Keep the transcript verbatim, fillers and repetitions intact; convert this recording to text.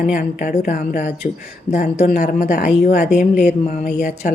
అని అంటాడు రామరాజు. దాంతో నర్మద, అయ్యో అదేం లేదు మామయ్య.